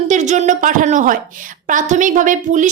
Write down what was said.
জন্য পাঠানো হয়। প্রাথমিকভাবে পুলিশ।